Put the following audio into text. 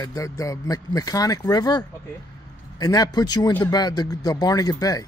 The Mekonic River. Okay. And that puts you into the Barnegat Bay.